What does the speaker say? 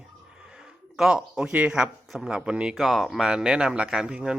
ก็โอเคครับสำหรับวันนี้ก็มาแนะนำหลักการเพียงเท่า